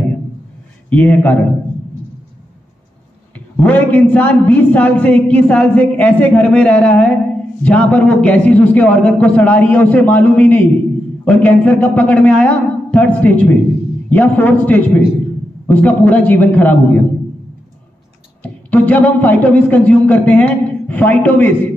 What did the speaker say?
यह है कारण। वो एक इंसान 20 साल से 21 साल से एक ऐसे घर में रह रहा है जहां पर वो गैसेस उसके ऑर्गन को सड़ा रही है, उसे मालूम ही नहीं। और कैंसर कब पकड़ में आया? थर्ड स्टेज पे या फोर्थ स्टेज पे। उसका पूरा जीवन खराब हो गया। तो जब हम फाइटोविस कंज्यूम करते हैं, फाइटोविस।